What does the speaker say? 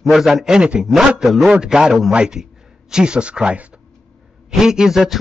More than anything, not the Lord God Almighty, Jesus Christ. He is the